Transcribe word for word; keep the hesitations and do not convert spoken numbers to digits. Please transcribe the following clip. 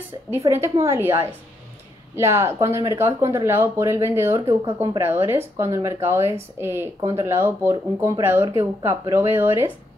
Diferentes modalidades. La, cuando el mercado es controlado por el vendedor que busca compradores, cuando el mercado es eh, controlado por un comprador que busca proveedores.